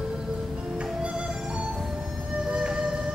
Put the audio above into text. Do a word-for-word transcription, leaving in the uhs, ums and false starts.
(no speech)